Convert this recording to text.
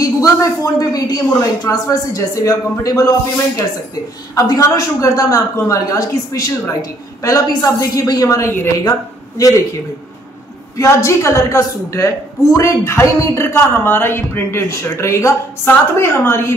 Google पे, phone पे, Paytm और बैंक ट्रांसफर से जैसे भी आप कंफर्टेबल हो आप पेमेंट कर सकते हैं। अब दिखाना शुरू करता मैं आपको हमारी आज की स्पेशल वैरायटी। पहला पीस आप देखिए भाई हमारा ये रहेगा। ये देखिए भाई प्याजी कलर का सूट है, पूरे 2.5 मीटर का हमारा ये प्रिंटेड शर्ट रहेगा, साथ में हमारी।